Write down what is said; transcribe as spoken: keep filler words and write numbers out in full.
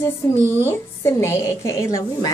It's me, Sine, aka Lovely.